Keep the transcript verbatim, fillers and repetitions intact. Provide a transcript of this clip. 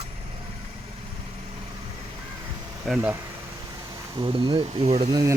വേണ്ട, ഇവിടുന്ന് ഇവിടുന്ന് ഇങ്ങനെ.